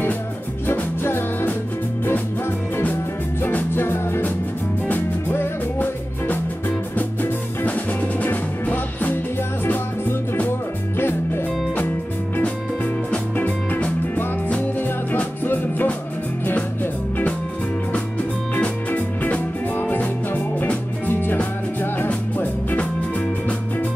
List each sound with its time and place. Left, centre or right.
0.7 s music: left
3.7 s music: left
4.8 s music: left
7.0 s music: left
11.0 s music: left
15.4 s music: left
18.6 s music: left
21.1 s music: left